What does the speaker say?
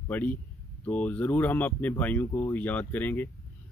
पड़ी तो ज़रूर हम अपने भाइयों को याद करेंगे।